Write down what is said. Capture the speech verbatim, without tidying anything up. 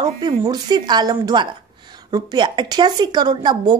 આરોપી મુર્શિદ આલમ દ્વારા રૂપિયા અઠ્યાસી કરોડના બોગસ.